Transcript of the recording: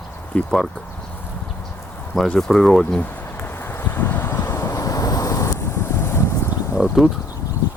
Такий парк майже природній. А тут